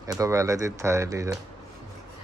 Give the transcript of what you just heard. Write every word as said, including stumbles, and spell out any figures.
એ તો પહેલેથી જ થયેલી છે.